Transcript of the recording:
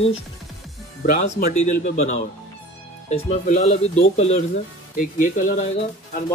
Brass material पे बना हुआ है। इसमें फिलहाल अभी दो कलर्स हैं, एक ये कलर आएगा एंड।